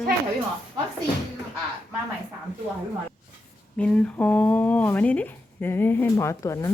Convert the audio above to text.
ใช่ค่ะพี่หมอ วัคซีนมาใหม่3ตัวค่ะพี่หมอ มินโฮมานี่ดิ เดี๋ยวให้หมอตรวจนะ。